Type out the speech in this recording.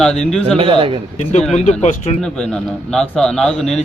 అది ఇండివిజువల్ గా ఇంతకు ముందు ఫస్ట్ పోయినాను. నాకు నేను.